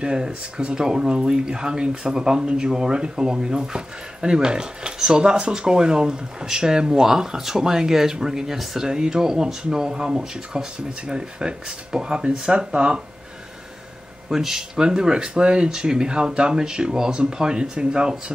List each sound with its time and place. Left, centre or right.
0.0 s speech: right
14.3 s speech: centre